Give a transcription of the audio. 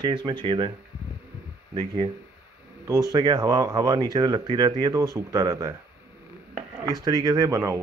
इसमें छेद है, देखिए, तो उससे क्या हवा नीचे से लगती रहती है तो वो सूखता रहता है। इस तरीके से बना हुआ।